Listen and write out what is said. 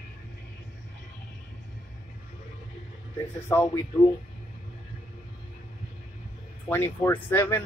This is all we do 24/7.